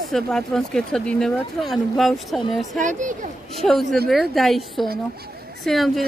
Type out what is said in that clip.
პატრონს გეცოდინებათ, რომ ანუ ბავშვთან ერთად შეუძლებელია დაისვენო. სინამდვილეში.